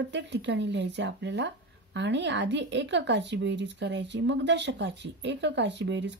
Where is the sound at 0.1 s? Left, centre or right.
Right.